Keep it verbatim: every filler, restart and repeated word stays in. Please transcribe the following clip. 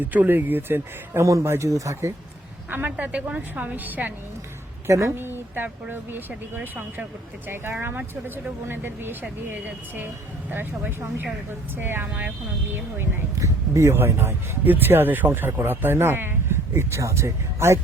চলে গিয়েছেন, এমন ভাই যদি থাকে? আমার তাতে কোনো সমস্যা নেই। কেন? আমি তারপরেও বিয়ে শাদী করে সংসার করতে চাই, কারণ আমার ছোট ছোট বোনেদের বিয়ে শাদী হয়ে যাচ্ছে, তারা সবাই সংসার করছে, আমার এখনো বিয়ে হয় নাই। বিয়ে হয় নাই, ইচ্ছে আছে সংসার করার, তাই না? হ্যাঁ। ইচ্ছা আছে। আর।